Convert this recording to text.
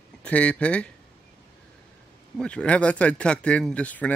Tape, eh? Much better. Have that side tucked in just for now.